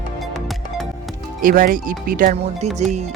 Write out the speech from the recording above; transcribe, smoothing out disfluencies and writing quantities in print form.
এবারে ইপ্পিটার মধ্যে যেই